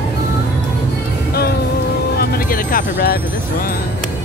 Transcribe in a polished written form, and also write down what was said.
Oh, I'm gonna get a copyright for this one.